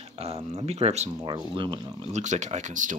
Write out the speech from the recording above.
Let me grab some more aluminum. It looks like I can still